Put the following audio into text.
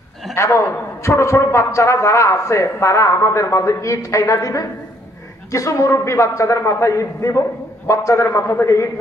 এবং ছোট ছোট বাচ্চারা যারা আছে তারা আমাদের মাঝে ইট আইনা দিবে। কিছু মুরব্বী বাচ্চাদের মাথায় ইট দিব, বাচ্চাদের মাথা থেকে ইট।